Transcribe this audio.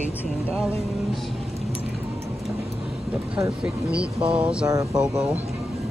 $18. The perfect meatballs are a BOGO.